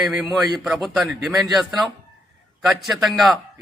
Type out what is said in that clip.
మేము ఈ ప్రభుత్వాన్ని డిమాండ్ చేస్తున్నాం. ఖచ్చితంగా.